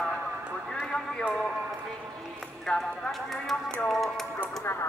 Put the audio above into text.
54秒81、ラップ34秒67。